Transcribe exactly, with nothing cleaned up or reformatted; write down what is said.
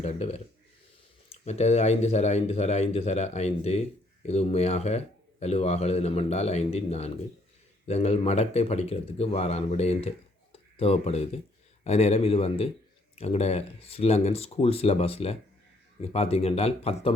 ரெண்டு வரும். மற்றது ஐந்து சர ஐந்து சர ஐந்து சர ஐந்து. இது உண்மையாக வலுவாக எழுதினமென்றால் ஐந்தின் நான்கு. இது எங்கள் மடக்கை படிக்கிறதுக்கு வாரான விடயம் தே தேவைப்படுது. அதே நேரம் இது வந்து எங்களோட ஸ்ரீலங்கன் ஸ்கூல் சிலபஸில் நீங்கள் பார்த்தீங்கன்றால் பத்தொன்பது.